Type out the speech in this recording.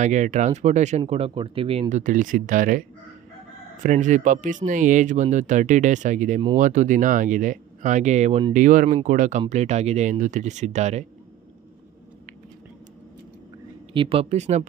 ಹಾಗೆ ಟ್ರಾನ್ಸ್ಪೋರ್ಟೇಷನ್ ಕೂಡ ಕೊಡ್ತೀವಿ ಎಂದು ತಿಳಿಸಿದ್ದಾರೆ. ಫ್ರೆಂಡ್ಸ್, ಈ ಪಪ್ಪೀಸ್ನ ಏಜ್ ಬಂದು 30 ಡೇಸ್ ಆಗಿದೆ, 30 ದಿನ ಆಗಿದೆ. ಹಾಗೆ ಒಂದು ಡಿವರ್ಮಿಂಗ್ ಕೂಡ ಕಂಪ್ಲೀಟ್ ಆಗಿದೆ ಎಂದು ತಿಳಿಸಿದ್ದಾರೆ. ಈ ಪಪ್ಪೀಸ್ನ.